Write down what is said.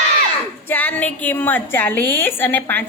ચારની કિંમત 40 અને પાંચ.